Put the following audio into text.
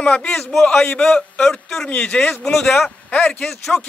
Ama biz bu ayıbı örttürmeyeceğiz. Bunu da herkes çok